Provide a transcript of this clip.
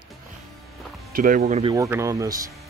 Today we're going to be working on this